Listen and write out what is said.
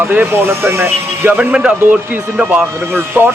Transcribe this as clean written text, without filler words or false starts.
അതേപോലെ തന്നെ ഗവൺമെന്റ് അതോറിറ്റീസിന്റെ വാഹനങ്ങൾ.